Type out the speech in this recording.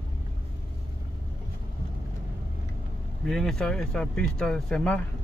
Miren esta pista de este mar.